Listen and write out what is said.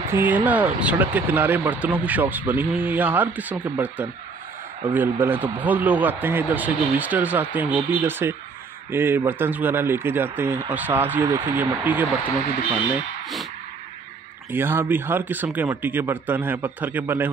ये ना सड़क के किनारे बर्तनों की शॉप्स बनी हुई हैं, यहाँ हर किस्म के बर्तन अवेलेबल हैं। तो बहुत लोग आते हैं इधर से, जो विजिटर्स आते हैं वो भी इधर से ये बर्तन वगैरह लेके जाते हैं। और साथ ये देखें ये मिट्टी के बर्तनों की दुकानें, यहाँ भी हर किस्म के मिट्टी के बर्तन हैं, पत्थर के बने।